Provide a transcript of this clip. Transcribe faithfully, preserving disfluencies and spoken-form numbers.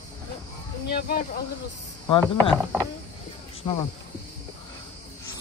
Ya var, alırız. Var değil mi? Şuna bak.